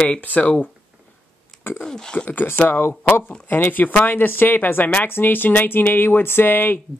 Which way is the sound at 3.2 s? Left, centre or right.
Left.